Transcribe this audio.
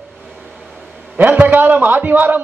ఎంతకాలం ఆదివారం.